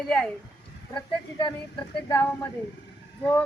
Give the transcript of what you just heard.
आहे. प्रत्येक ठिकाणी, प्रत्येक गावामध्ये जो.